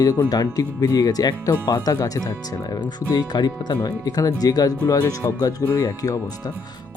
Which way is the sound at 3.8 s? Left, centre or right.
Left.